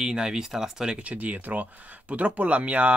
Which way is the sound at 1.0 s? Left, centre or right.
Right.